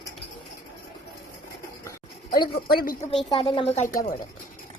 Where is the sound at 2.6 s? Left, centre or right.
Left.